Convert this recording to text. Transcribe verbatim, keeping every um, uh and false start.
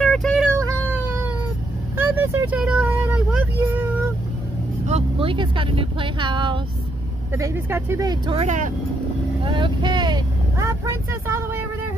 Tato Head! Hi, Mister Tato Head, I love you. Oh, Malika's got a new Playhouse. The baby's got too big, tore it up. Okay. Uh, Princess all the way over there.